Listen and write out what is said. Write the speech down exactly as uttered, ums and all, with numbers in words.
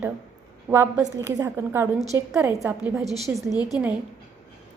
वाफ बसली की झाकण काढून चेक करायचं आपली भाजी शिजली आहे की नाही.